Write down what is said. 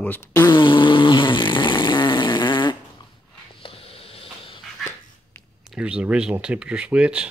Was. Here's the original temperature switch.